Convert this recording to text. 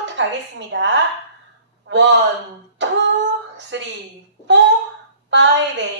가겠습니다. 1, 2, 3, 4, 5,